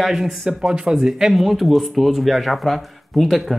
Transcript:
Viagem que você pode fazer. É muito gostoso viajar para Punta Cana.